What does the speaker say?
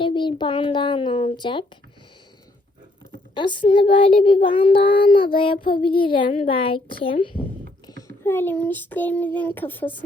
Bir bandana olacak. Aslında böyle bir bandana da yapabilirim belki. Böyle minişlerimizin kafasını.